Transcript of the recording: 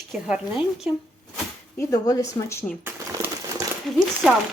Гарненькі і доволі смачні. Вівсянка.